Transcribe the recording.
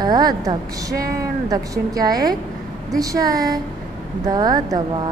दक्षिण, दक्षिण क्या है? एक दिशा है। द दवा।